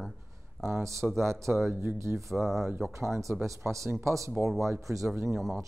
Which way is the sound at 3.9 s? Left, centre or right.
Right.